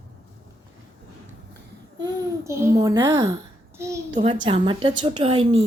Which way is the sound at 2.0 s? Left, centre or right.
Centre.